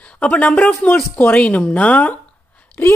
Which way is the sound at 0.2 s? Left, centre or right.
Left.